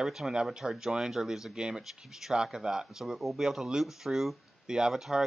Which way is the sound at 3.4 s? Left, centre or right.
Centre.